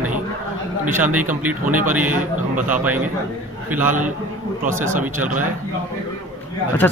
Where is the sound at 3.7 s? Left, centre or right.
Centre.